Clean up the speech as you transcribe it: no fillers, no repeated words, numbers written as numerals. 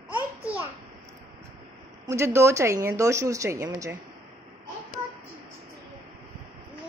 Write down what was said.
मुझे दो चाहिए, दो शूज़ चाहिए मुझे।